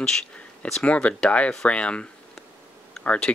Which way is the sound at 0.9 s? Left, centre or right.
Left.